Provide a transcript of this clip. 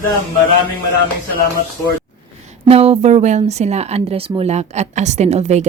Maraming maraming salamat for Na-overwhelm sila Andres Muhlach at Ashtine Olviga.